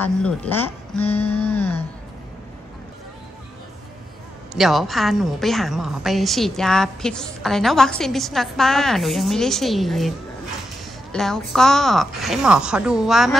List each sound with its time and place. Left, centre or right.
0.0 s a woman's voice: centre
1.4 s music: centre
4.6 s a woman's voice: centre